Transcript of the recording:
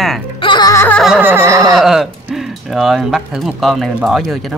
Rồi mình bắt thử một con này mình bỏ vô cho nó.